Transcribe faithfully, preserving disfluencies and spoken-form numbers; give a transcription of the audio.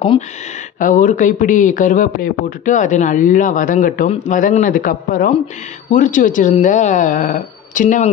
ஒரு கைப்பிடி கருவேப்பிலையை போட்டுட்டு அது நல்லா வதங்கட்டும். வதங்கினதுக்கப்புறம் உரித்து வச்சுருந்த சின்ன வெங்காயம்.